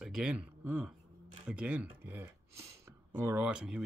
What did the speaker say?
Again. Oh, again, yeah. All right, and here we